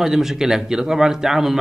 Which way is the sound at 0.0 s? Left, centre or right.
Centre.